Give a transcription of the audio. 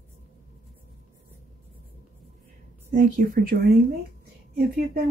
Thank you for joining me. If you've been